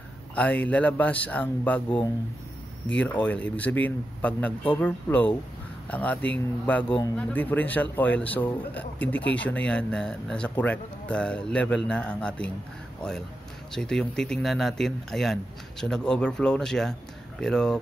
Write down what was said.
Ay lalabas ang bagong gear oil. Ibig sabihin, pag nag-overflow ang ating bagong differential oil, so indication na yan na nasa correct level na ang ating oil. So ito yung titingnan natin. Ayan. So nag-overflow na siya, pero